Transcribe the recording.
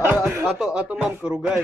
А то мамка ругает.